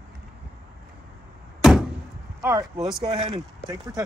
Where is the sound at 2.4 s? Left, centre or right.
Centre.